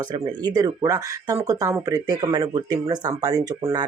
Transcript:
అవసరం లేదు. ఇద్దరు కూడా తమకు తాము ప్రత్యేకమైన గుర్తింపును సంపాదించుకున్నారు.